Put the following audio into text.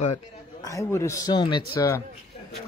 But I would assume it's a.